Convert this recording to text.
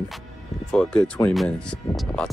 For a good 20 minutes. About